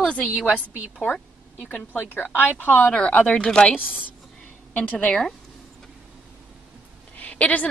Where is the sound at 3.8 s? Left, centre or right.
Right.